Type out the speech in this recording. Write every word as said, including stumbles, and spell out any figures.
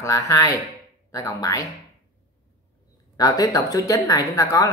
Là hai ta cộng bảy. Rồi tiếp tục số chín này chúng ta có.